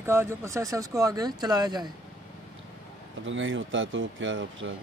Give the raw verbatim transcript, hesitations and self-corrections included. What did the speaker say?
का जो प्रोसेस है उसको आगे चलाया जाए। अगर नहीं होता तो क्या?